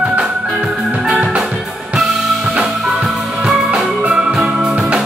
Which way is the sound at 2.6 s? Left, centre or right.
Centre.